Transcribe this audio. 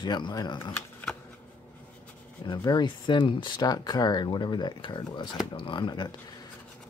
Yep, I don't know. And a very thin stock card, whatever that card was. I don't know. I'm not going to.